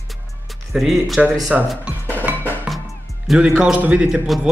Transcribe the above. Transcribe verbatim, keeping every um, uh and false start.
Tri, četiri sad. Ljudi, kao što vidite, pod